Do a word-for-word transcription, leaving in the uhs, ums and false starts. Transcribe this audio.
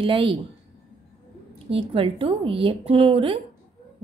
விலை equal to எட்நூறு.